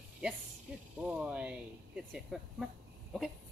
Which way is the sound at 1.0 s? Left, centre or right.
Centre.